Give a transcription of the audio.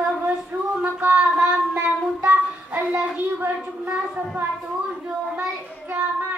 وابعثه مقاما محمودا الذي وارزقنا شفاعته يوم القيامة.